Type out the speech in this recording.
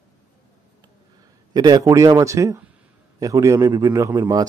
এটা অ্যাকোয়ারিয়াম আছে, অ্যাকোয়ারিয়ামে বিভিন্ন রকমের মাছ।